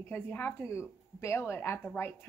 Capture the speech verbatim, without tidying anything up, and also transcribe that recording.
Because you have to bale it at the right time.